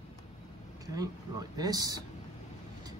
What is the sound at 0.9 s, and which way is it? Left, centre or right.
Speech, centre.